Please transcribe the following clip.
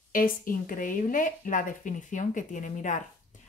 Es increíble la definición que tiene, mirar.